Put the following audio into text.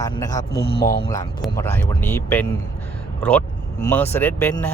นะครับ มุมมองหลังพวงมาลัยวันนี้เป็น รถ Mercedes-Benz นะ